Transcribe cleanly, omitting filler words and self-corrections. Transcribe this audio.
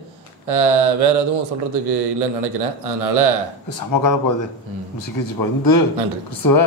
வேறு எதுவும் சொல்கிறதுக்கு இல்லைன்னு நினைக்கிறேன். அதனால் செம கதை போகுது. சிக்கிச்சுப்பா. இந்து நன்றி. கிறிஸ்துவ.